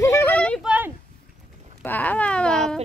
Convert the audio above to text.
वा वा वा.